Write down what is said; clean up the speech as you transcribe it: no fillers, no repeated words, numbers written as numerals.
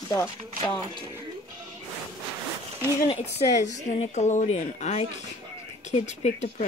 The donkey. Even it says the Nickelodeon. Kids pick the